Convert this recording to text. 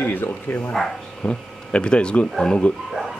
Is okay one. Huh? Appetite is good or no good?